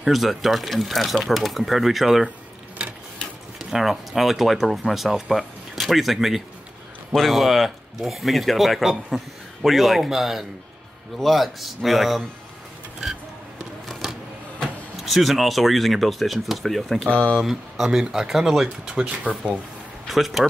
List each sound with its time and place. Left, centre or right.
0.0 s speech: centre
3.5 s speech: centre
15.0 s speech: centre
17.1 s speech: left
17.4 s speech: centre
19.0 s speech: right
20.1 s speech: centre